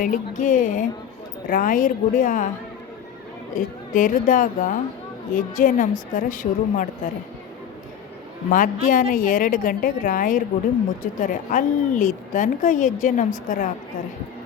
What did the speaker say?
ಬೆಳಿಗ್ಗೆ ರಾಯರ ಗುಡಿ ತೆರೆದಾಗ ಹೆಜ್ಜೆ ನಮಸ್ಕಾರ ಶುರು ಮಾಡ್ತಾರೆ. ಮಧ್ಯಾಹ್ನ 2 ಗಂಟೆಗೆ ರಾಯರ ಗುಡಿ ಮುಚ್ಚುತ್ತಾರೆ. ಅಲ್ಲಿ ತನಕ ಹೆಜ್ಜೆ ನಮಸ್ಕಾರ ಹಾಕ್ತಾರೆ.